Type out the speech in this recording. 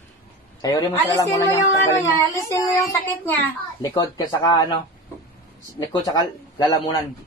Sayurin mo sa lalamunan niya. Alisin mo yung ano niya, alisin mo yung sakit niya. Likod ka saka ano. Likod saka lalamunan.